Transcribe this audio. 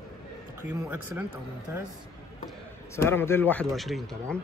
تقييمه excellent أو ممتاز. سيارة موديل 21 طبعا.